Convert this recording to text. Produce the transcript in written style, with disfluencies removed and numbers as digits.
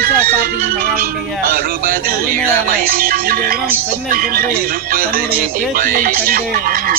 Shopping மகாலுடைய உரிமையாளர் இன்றைய தினம் சென்னை சென்று தன்னுடைய பேத்தியை கண்டு.